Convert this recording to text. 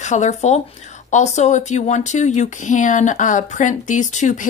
Colorful. Also, if you want to, you can print these two pages.